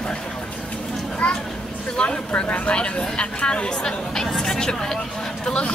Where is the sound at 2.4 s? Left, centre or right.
Left.